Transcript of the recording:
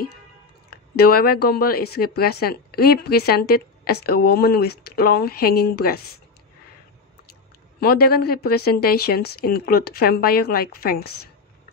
The Wewe Gombel is represented as a woman with long hanging breasts. Modern representations include vampire-like fangs.